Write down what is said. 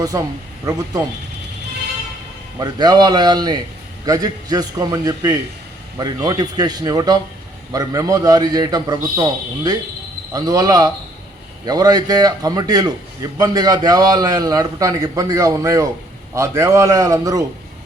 కోసం ప్రభుత్వం మరి దేవాలయాల్ని గజెట్ చేసుకోమని చెప్పి మరి నోటిఫికేషన్ ఇవ్వటం, మరి మెమో జారీ చేయటం ప్రభుత్వం ఉంది. అందువల్ల ఎవరైతే కమిటీలు ఇబ్బందిగా దేవాలయాలు నడపడానికి ఇబ్బందిగా ఉన్నాయో ఆ దేవాలయాలందరూ